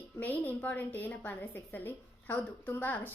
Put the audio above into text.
Main important ಏನಪ್ಪಾ ಅಂದ್ರೆ ಸೆಕ್ಸಲ್ಲಿ, ಹೌದು, ತುಂಬಾ ಅವಶ್ಯಕ.